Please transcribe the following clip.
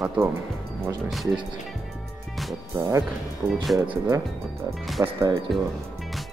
Потом можно сесть вот так, получается, да? Вот так, поставить его.